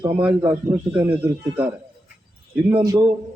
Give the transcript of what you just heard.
ಸಮಾಜದ ಅಸ್ಪೃಶ್ಯತೆಯನ್ನು ಎದುರಿಸುತ್ತಿದ್ದಾರೆ. ಇನ್ನೊಂದು.